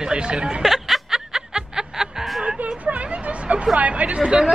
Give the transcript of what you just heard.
Edition. Popo Prime Edition. Oh, Prime. I just said.